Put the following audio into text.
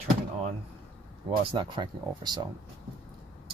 Turn it on. Well, it's not cranking over, so.